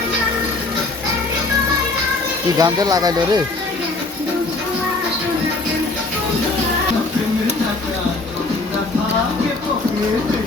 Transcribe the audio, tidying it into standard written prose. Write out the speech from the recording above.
কি গান যে লাগাইলো রে।